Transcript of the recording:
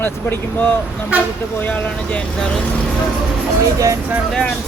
ക്ലാസ്സിൽ പഠിക്കുമ്പോൾ നമ്മളെ വിട്ട് പോയ ആളാണ് ജയൻ സാറ്. അപ്പോൾ ഈ ജയൻ സാറിന്റെ.